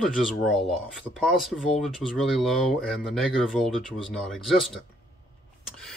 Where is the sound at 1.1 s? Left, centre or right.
Centre.